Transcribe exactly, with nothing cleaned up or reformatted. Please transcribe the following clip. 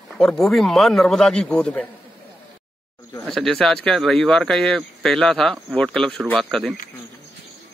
और वो भी मां नर्मदा की गोद में। अच्छा, जैसे आज का रविवार का ये पहला था वोट क्लब शुरुआत का दिन।